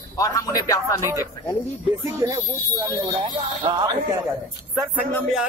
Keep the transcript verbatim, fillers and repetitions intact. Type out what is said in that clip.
और हम उन्हें प्यासा नहीं देख सकते। यानी कि बेसिक जो है वो पूरा नहीं हो रहा है। आप क्या चाहते हैं? सर, संगम विहार।